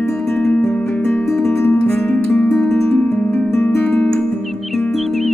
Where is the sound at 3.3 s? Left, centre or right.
Left.